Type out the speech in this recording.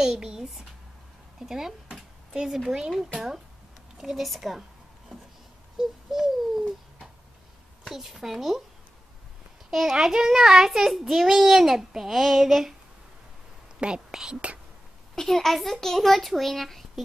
Babies. Look at them. There's a boy and a girl. Look at this girl. He's funny. And I don't know what I was doing in the bed. My bed. And I was getting her toy now.